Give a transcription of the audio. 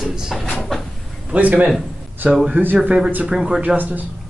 Please come in. So, who's your favorite Supreme Court justice?